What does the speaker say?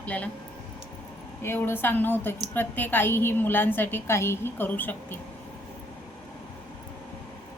आपल्याला एवढं सांगणं होतं की प्रत्येक आई ही मुलांसाठी काहीही करू शकते.